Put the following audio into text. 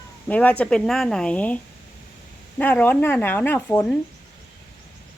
ไม่ว่าจะเป็นหน้าไหน หน้าร้อนหน้าหนาวหน้าฝน